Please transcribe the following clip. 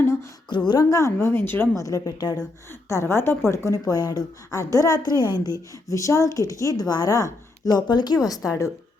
క్రూరంగా అనుభవించడం మొదలుపెట్టాడు. తర్వాత పడుకుని పోయాడు. అర్ధరాత్రి అయింది. విశాల్ కిటికీ ద్వారా లోపలికి వస్తాడు.